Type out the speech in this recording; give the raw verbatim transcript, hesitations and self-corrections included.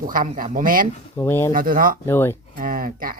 ตุคำกับบ่แม่น บ่แม่น เนาะตัวเนาะ โดย อ่ากะ